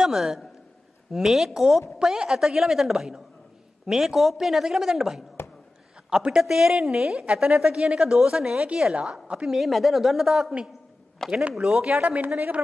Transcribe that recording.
මේ කෝප්පය ඇත කියලා මෙතනට බහිනවා. මේ කෝප්පය නැත කියලා මෙතනට බහිනවා. අපිට තේරෙන්නේ ඇත නැත කියන එක දෝෂ නෑ කියලා අපි මේ මැද නොදන්න තාක්නේ. ඒ කියන්නේ ලෝකයාට මෙන්න මේක.